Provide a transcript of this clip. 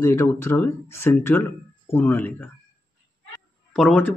এটা উত্তর হবে সেন্ট্রিওল অনুনালিকা। পরবর্তী।